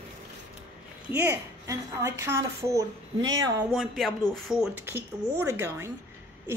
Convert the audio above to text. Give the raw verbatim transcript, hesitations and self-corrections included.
Yeah, and I can't afford, now I won't be able to afford to keep the water going.